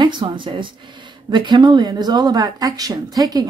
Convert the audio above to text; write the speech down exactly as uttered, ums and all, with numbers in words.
Next one says, the chameleon is all about action, taking